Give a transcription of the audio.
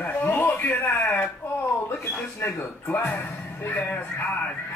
Looking at, oh, look at this nigga. Glass, big ass eyes.